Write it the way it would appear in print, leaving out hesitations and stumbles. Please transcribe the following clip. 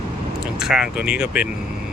ข้างๆตัวนี้ก็เป็น